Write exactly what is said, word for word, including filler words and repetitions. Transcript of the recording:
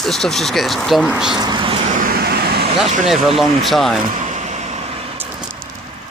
This stuff just gets dumped. And that's been here for a long time.